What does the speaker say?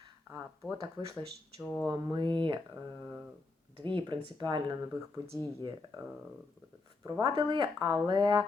Бо так вийшло, що ми дві принципіально нових події впровадили, але